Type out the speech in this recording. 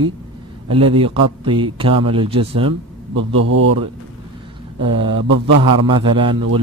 الذي يغطي كامل الجسم بالظهر مثلا.